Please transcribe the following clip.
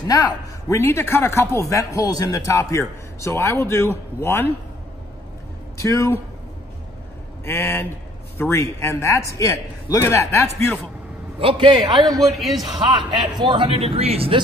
Now, we need to cut a couple vent holes in the top here. So I will do 1, 2, and 3. And that's it. Look at that. That's beautiful. Okay, Ironwood is hot at 400 degrees. This